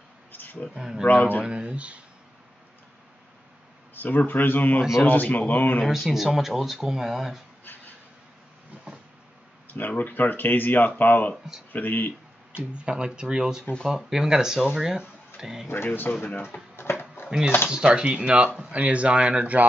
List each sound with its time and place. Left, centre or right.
0.3 s a sound: left
0.7 s speech: centre
1.0 s speech: left
1.4 s speech: centre
3.9 s speech: left
6.1 s speech: centre
7.6 s a sound: left
9.8 s speech: left
12.7 s speech: centre
15.7 s speech: left
16.7 s a sound: left
17.3 s speech: centre